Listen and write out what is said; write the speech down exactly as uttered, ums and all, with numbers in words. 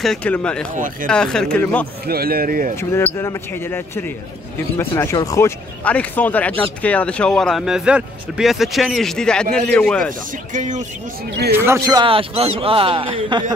آخر كلمة الاخوان، آخر كلمة. نزلوا على ريال. شفنا بدنا ما تحيد على التريال كيف ما سمعتوا الخوت. الكسندر عندنا التكير هذا هو راه مازال. البياسه الثانية جديدة عندنا اللي هو هذا. الشكه يوسف واش نبيعو؟ تقدر تشوف آه تقدر آه.